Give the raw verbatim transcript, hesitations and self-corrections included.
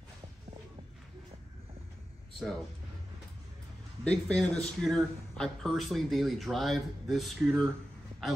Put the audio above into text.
So, big fan of this scooter. I personally daily drive this scooter. I